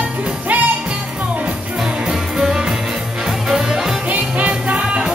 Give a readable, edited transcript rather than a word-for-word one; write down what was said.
To take that moment train. They can't.